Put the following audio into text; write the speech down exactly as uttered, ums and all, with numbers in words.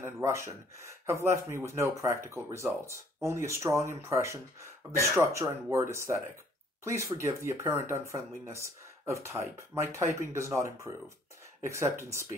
And Russian have left me with no practical results, only a strong impression of the structure and word aesthetic. Please forgive the apparent unfriendliness of type. My typing does not improve, except in speed.